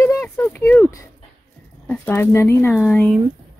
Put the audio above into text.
At that, so cute. That's $5.99.